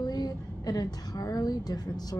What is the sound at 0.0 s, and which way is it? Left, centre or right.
A woman's voice, left.